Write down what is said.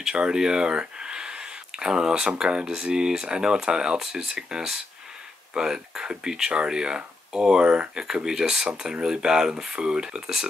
Giardia or I don't know, some kind of disease. I know it's not altitude sickness, but it could be Giardia, or it could be just something really bad in the food. But this